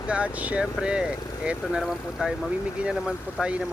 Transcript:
At syempre, eto na naman po tayo, mamimigay na naman po tayo ng